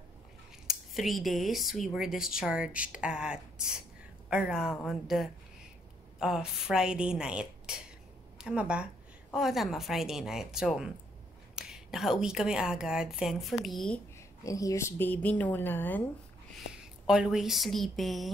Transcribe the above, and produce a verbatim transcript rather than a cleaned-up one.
Three days, we were discharged at around uh, Friday night. Tama ba? Oo, tama. Friday night. So, nakauwi kami agad, thankfully. And here's baby Nolan. Always sleeping.